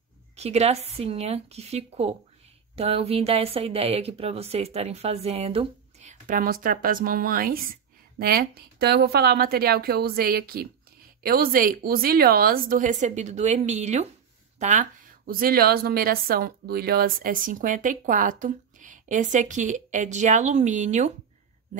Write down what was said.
Que gracinha que ficou. Então, eu vim dar essa ideia aqui pra vocês estarem fazendo, pra mostrar pras mamães, né? Então, eu vou falar o material que eu usei aqui. Eu usei os ilhós do recebido do Emílio, tá? Os ilhós, numeração do ilhós é 54. Esse aqui é de alumínio, né?